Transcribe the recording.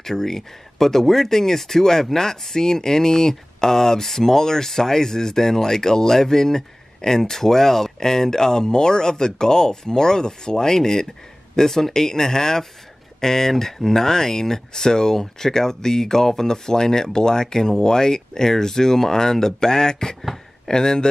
But the weird thing is too, I have not seen any smaller sizes than like 11 and 12. And more of the Golf, more of the Flyknit. This one 8.5 and 9. So check out the Golf and the Flyknit, black and white. Air Zoom on the back. And then the